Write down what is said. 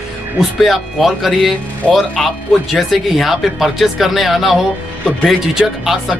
उस पर आप कॉल करिए। और आपको जैसे कि यहाँ पे परचेस करने आना हो तो बेझिझक आ सकते।